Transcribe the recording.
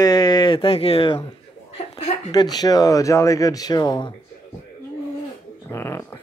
Hey, thank you. Good show, jolly good show.